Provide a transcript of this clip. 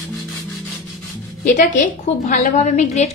এটাকে খুব ভালোভাবে আমি গ্রেট